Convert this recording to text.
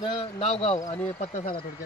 नाव, गाव आणि पत्ता सांगा थोडक्यात.